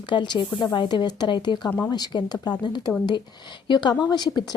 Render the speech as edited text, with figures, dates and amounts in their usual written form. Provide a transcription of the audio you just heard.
చేయకుండా వాయిదా వేస్తారు. అయితే ఈ యొక్క అమావాస్యకి ఎంత ప్రాధాన్యత ఉంది. ఈ యొక్క అమావాస్య.